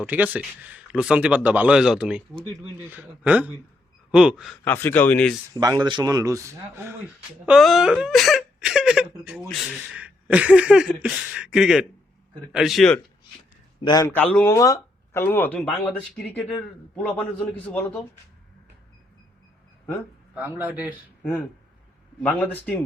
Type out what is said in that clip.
ঠিক আছে, লুসান্তি বাদ দাও, ভালো হয়ে যাও তুমি। Who did win this? হ্যাঁ? Win? Who Africa win is Bangladesh woman lose. Yeah, always. Africa always lose. Cricket. Are sure? দেখেন কাল্লু মামা, কাল্লু মামা, তুমি বাংলাদেশ ক্রিকেটের পোলাপানের জন্য কিছু বলো তো। হ্যাঁ। Bangladesh. হুম, Bangladesh team.